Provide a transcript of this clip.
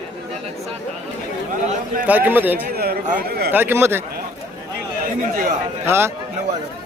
काय किंमत आहे यांची? काय किंमत आहे? हा. 9,000.